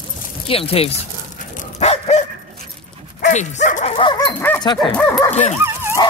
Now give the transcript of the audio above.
Get him, Taves. Taves. Tucker, get him.